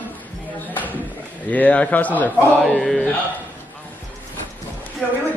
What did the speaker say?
Yeah, our costumes are fire. Yeah, we look.